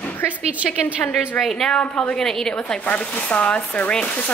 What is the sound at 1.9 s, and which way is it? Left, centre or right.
Speech, left.